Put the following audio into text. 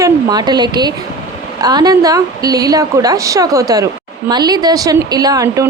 మాటలకి ఆనంద, లీలా కూడా షాక్ అవుతారు. మళ్ళీ దర్శన్ ఇలా అంటూ.